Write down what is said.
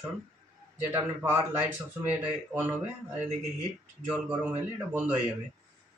যেটা আপনার পাওয়ার লাইট সবসময় এটা অন হবে, আর এদিকে হিট, জল গরম হলে এটা বন্ধ হয়ে যাবে।